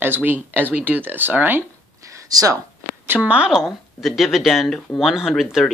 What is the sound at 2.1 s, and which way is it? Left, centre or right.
Speech, right.